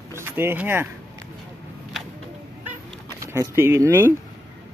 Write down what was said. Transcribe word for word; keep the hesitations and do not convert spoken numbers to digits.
Stay here. Can speak with me?